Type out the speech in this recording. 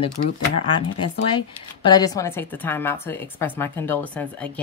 The group that her aunt had passed away, but I just want to take the time out to express my condolences again.